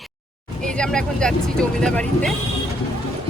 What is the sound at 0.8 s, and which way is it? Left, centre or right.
Speech, centre.